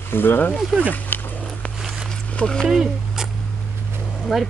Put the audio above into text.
Да? Koktai. Варь.